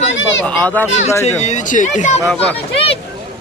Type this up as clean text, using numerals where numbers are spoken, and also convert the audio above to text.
Adamsın dayıcım. Yedi çek. Bak bak.